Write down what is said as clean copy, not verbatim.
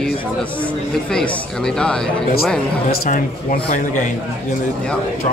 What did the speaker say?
And just hit face, and they die, and you win. Best turn one play in the game. Draw.